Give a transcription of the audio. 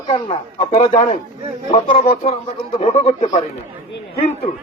না, আপনারা জানেন 17 বছর আমরা কিন্তু ভোটও করতে পারিনি, কিন্তু।